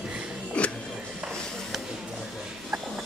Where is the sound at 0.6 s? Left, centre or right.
Left.